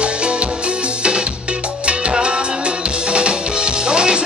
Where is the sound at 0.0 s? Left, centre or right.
Right.